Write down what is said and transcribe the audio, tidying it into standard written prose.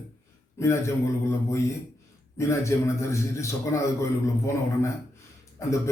மீனாட்சி அம்மன் கோயிலுக்குள்ளே போய் மீனாட்சி அம்மனை தரிசிச்சுட்டு சொக்கநாதர் கோயிலுக்குள்ளே போன உடனே அந்த